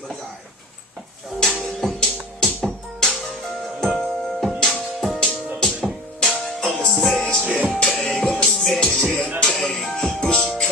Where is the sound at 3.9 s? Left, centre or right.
Centre.